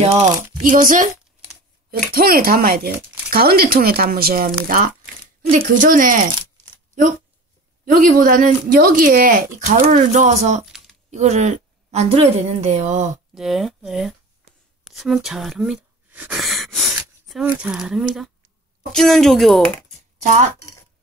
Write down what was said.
이것을 이 통에 담아야 돼요. 가운데 통에 담으셔야 합니다. 근데 그 전에 여기보다는 여기에 이 가루를 넣어서 이거를 만들어야 되는데요. 네, 네. 설명 잘합니다. 설명 잘합니다. 박준은 조교. 자.